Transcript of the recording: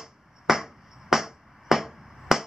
(no speech)